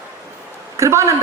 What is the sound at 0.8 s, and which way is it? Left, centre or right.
Speech, right.